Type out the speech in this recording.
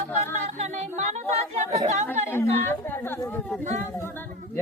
करणार का नाही? माणूस असला तर गाव करेल का? मग?